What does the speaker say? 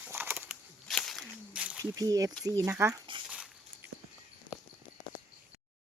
PPFC นะคะ